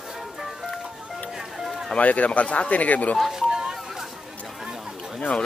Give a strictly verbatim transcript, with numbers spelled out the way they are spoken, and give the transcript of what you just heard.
Sama aja kita makan sate nih kayak bro. Kenyang.